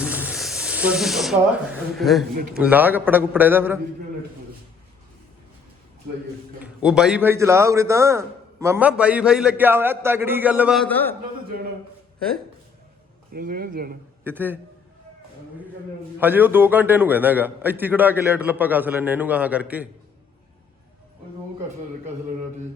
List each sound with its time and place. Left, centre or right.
0.0 s a man's voice: centre
6.6 s a man's voice: centre
13.3 s speech: right
14.3 s a man's voice: centre
16.1 s a man's voice: centre